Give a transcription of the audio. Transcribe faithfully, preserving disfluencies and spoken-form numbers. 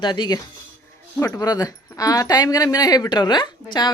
ದಾದಿಗೆ ಕೊಟ್ಟು ಬರೋದು. ಆ ಟೈಮ್ಗೆ ಮೀನ ಹೇಳ್ಬಿಟ್ರು ಅವ್ರು ಚಾ.